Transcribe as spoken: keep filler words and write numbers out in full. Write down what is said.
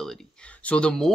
So the more